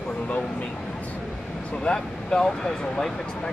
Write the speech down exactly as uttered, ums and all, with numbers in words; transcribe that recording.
For low maintenance. So that belt has a life expectancy.